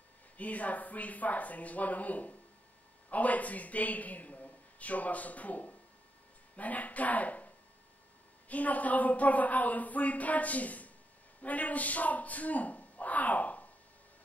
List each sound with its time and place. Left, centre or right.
0.4 s speech: left